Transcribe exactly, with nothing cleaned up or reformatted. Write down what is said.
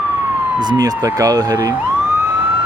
З міста Калгарі.